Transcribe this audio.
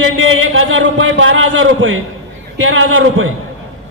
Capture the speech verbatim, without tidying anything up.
झेंडे एक हजार रुपये, बारा हजार रुपये, तेरा हजार रुपये.